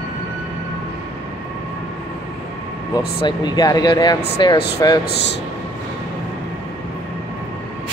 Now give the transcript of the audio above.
Looks like we gotta go downstairs, folks.